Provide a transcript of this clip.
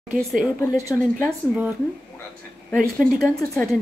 Gese Eberle schon entlassen worden? Weil ich bin die ganze Zeit in